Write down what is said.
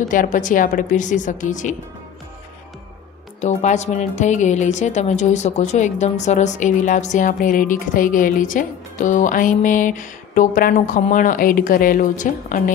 ત્યાર પછી આપણે પીરસી શકીએ છીએ. તો 5 મિનિટ થઈ ગયેલી છે, તમે જોઈ શકો છો એકદમ સરસ એવી લાપસી આપણી રેડી થઈ ગયેલી છે. તો અહીં મેં ટોપરાનું ખમણ એડ કરેલું છે અને